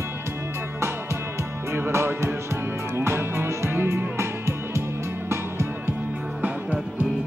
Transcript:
И вроде жизнь не тужи, как.